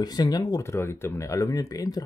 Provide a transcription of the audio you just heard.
희생양극으로 들어가기 때문에 알루미늄 밴드를.